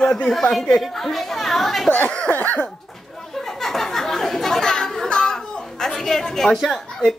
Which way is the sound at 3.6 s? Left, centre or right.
Centre.